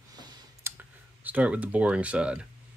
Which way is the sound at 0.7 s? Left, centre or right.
Centre.